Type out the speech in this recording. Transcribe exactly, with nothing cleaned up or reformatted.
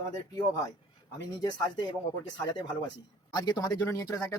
তোমাদের প্রিয় ভাই। আমি নিজে সাজতে এবং অপরকে সাজাতে ভালোবাসি। আজকে তোমাদের জন্য নিয়ে চলে এসেছি একটা।